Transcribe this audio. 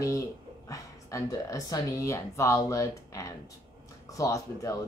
Sunny and Violet and Claus.